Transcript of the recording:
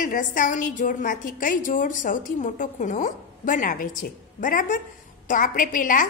રસ્તાઓની જોડમાંથી કઈ જોડ સૌથી મોટો ખૂણો બનાવે છે? બરાબર? તો આપણે પહેલા